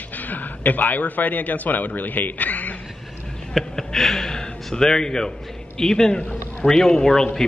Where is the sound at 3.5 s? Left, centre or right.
Centre.